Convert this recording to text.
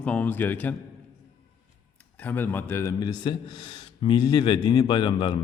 Unutmamamız gereken temel maddelerden birisi milli ve dini bayramlarımız.